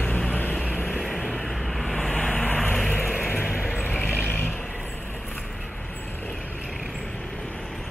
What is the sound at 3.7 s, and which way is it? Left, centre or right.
Vehicle, left.